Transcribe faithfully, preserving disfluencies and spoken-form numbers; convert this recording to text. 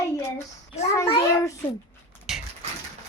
Hayır. Sen görürsün.